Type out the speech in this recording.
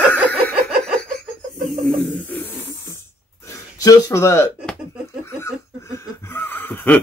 Just for that.